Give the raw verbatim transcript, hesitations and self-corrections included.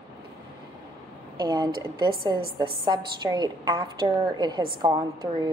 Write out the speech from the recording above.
And this is the substrate after it has gone through.